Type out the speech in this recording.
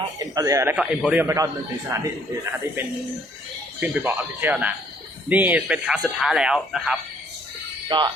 แล้วก็เอ็มโพเรียมแล้วก็รวมถึงสถานที่อื่นๆนะครับที่เป็น ขึ้นไปบอก official นะ นี่เป็นครั้งสุดท้ายแล้วนะครับ ก็